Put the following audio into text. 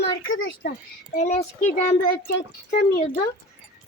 Arkadaşlar, ben eskiden böyle tek tutamıyordum.